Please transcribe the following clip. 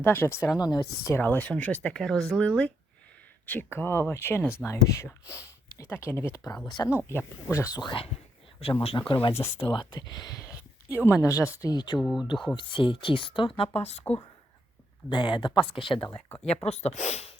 Даже все одно не отстиралось. Он щось таке розлили, чи кава, чи я не знаю що. І так я не відпралося. Ну, я вже сухе, вже можна кровать застилати. І у мене вже стоїть у духовці тісто на паску, де до паски ще далеко. Я просто.